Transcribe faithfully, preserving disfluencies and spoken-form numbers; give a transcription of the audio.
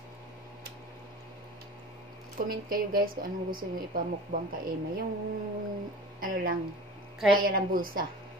Comment kayo guys kung anong gusto nyo ipamukbang kay Emma. Yung ano lang, Kahit- kaya ng bulsa.